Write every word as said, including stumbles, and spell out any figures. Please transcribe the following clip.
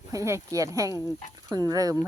ไม่ใช่เกียรติแห้งเพิ่งเริ่ม